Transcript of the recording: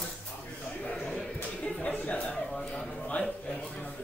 You keep forgetting about that. Mine?